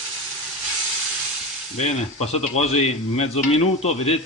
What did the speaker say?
Bene, passato quasi mezzo minuto, vedete.